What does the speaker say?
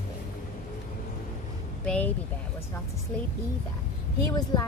Baby Bear was not asleep either. He was lying.